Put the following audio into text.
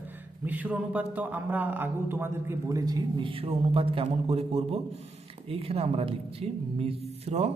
মিশ্র অনুপাত তো আমরা আগেও তোমাদেরকে বলেছি মিশ্র অনুপাত কেমন করে করব। এইখানে আমরা লিখছি মিশ্র।